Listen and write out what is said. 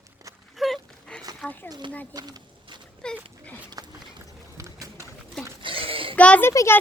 Arkadaşlar bunlar değil. Gazi Efe gel.